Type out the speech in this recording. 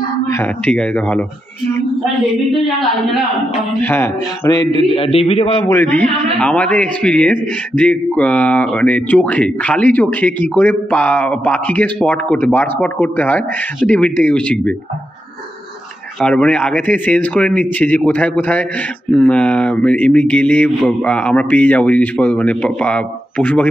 হ্যাঁ ঠিক আছে, তো ভালো। হ্যাঁ মানে ডেভিডের কথা বলে দিই, আমাদের এক্সপিরিয়েন্স যে মানে চোখে, খালি চোখে কী করে পাখিকে স্পট করতে, বার্ড স্পট করতে হয়, তো ডেভিড থেকে ও শিখবে। আর মানে আগে থেকে সেন্স করে নিচ্ছে যে কোথায় কোথায় এমনি গেলে আমরা পেয়ে যাবো জিনিসপত্র, মানে পশু পাখি।